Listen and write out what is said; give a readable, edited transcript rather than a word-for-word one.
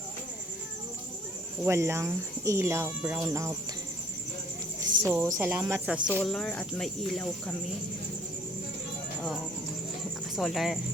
Walang ilaw, brown out. So, salamat sa solar at may ilaw kami. Oh, solar.